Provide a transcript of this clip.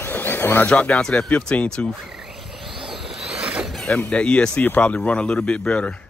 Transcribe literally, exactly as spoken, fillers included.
When I drop down to that fifteen tooth, that, that E S C will probably run a little bit better.